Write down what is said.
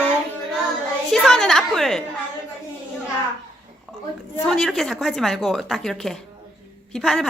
시선은 앞을. 손 이렇게 자꾸 하지 말고 딱 이렇게 비판을.